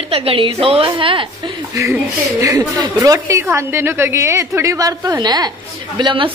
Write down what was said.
तो घणी सोवे है। रोटी खांदे नु कही, "ए, थोड़ी बार तो है ना," बोला मैं।